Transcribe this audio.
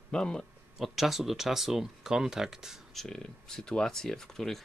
Mam od czasu do czasu kontakt czy sytuacje, w których